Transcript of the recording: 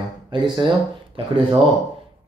알겠어요? 자, 그래서.